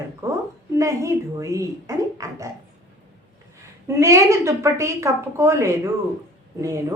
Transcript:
को నహి ధోయి అని అంటారు. నేను దుప్పటి కప్పుకోలేదు. నేను.